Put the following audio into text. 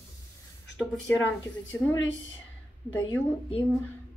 Чтобы все ранки затянулись, даю им